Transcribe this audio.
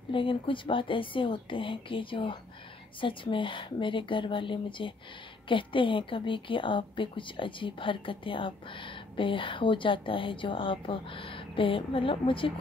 लेकिन कुछ बात ऐसे होते हैं कि जो सच में मेरे घर वाले मुझे कहते हैं कभी कि आप पे कुछ अजीब हरकतें आप पे हो जाता है, जो आप पे मतलब मुझे।